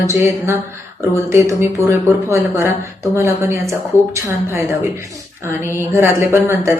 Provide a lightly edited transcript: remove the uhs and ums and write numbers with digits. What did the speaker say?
जे आहेत ना रूल, ते तुम्ही पुरेपूर फॉलो करा, तुम्हाला पण याचा खूप छान फायदा होईल. आणि घरातले पण म्हणतात.